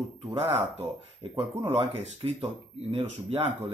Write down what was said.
Strutturato e qualcuno l'ha anche scritto nero su bianco.